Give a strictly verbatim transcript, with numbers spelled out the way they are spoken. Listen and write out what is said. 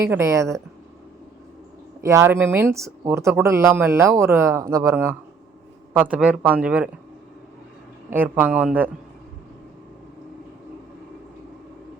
கிடையாது. யாருமே மீன்ஸ் ஒருத்தர் கூட இல்லாமல் இல்லை. ஒரு இந்த பாருங்கள், பத்து பேர் பதினஞ்சு பேர் இருப்பாங்க வந்து.